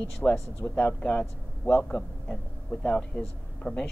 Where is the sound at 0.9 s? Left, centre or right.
Centre.